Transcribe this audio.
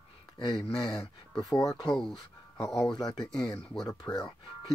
Amen. Before I close, I always like to end with a prayer.